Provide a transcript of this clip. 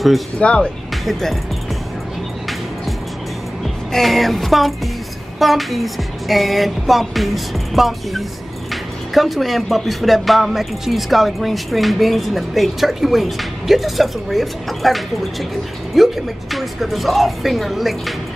Crispy. Solid. Hit that. And bumpies, bumpies, and bumpies, bumpies. Come to Aunt Bumpy's for that bomb mac and cheese, collard greens, string beans, and the baked turkey wings. Get yourself some ribs, a platter full of chicken. You can make the choice because it's all finger licking.